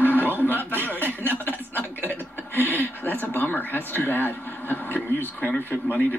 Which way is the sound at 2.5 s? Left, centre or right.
Left.